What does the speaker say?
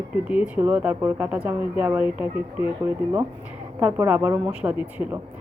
একটু দিয়েছিল, তারপর কাঁটা চামচ দিয়ে আবার এটাকে একটু ইয়ে করে দিল, তারপর আবারও মশলা দিচ্ছিল।